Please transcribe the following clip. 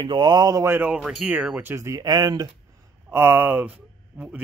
And go all the way to over here, which is the end of